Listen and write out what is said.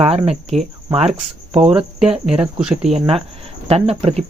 ಕಾರಣಕ್ಕೆ ಮಾರ್ಕ್ಸ್ ಪೌರತ್ವ ನಿರಂಕುಶತೆಯನ್ನು ತನ್ನ.